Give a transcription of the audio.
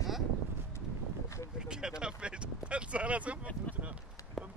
कहता सारा सब पूछना।